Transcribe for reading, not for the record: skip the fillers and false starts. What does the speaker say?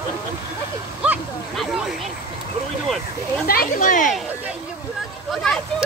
What? What are we doing? Cycling. Okay.